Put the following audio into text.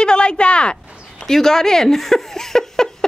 Leave it like that. You got in.